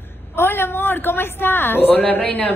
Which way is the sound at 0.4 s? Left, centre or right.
Left.